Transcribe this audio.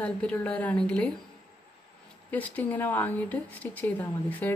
താല്പര്യമുള്ളവരാണെങ്കിൽ just ഇങ്ങനെ വാങ്ങിയിട്ട് stitch ചെയ്താൽ മതി.